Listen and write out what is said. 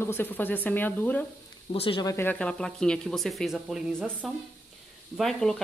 Quando você for fazer a semeadura, você já vai pegar aquela plaquinha que você fez a polinização, vai colocar.